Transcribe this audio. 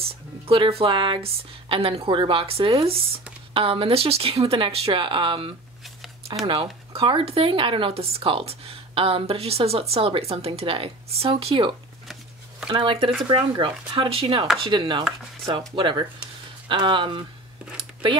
Glitter flags, and then quarter boxes. And this just came with an extra, I don't know, card thing? I don't know what this is called. But it just says, let's celebrate something today. So cute. And I like that it's a brown girl. How did she know? She didn't know. So, whatever. But yeah.